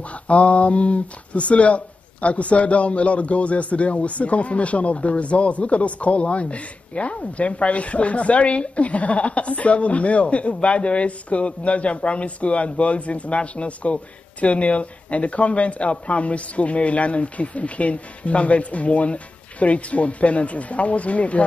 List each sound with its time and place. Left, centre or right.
0.3 s a man's voice: left